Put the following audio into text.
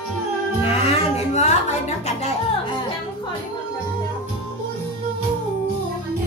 นะเห็นว่าไปนับกันได้ เสียงคอที่มันแบบ